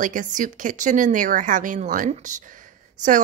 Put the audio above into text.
like a soup kitchen and they were having lunch. So I